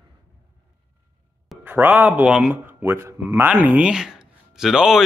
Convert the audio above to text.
The problem with money is it always